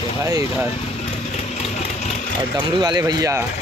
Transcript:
है इधर। और डमरू वाले भैया।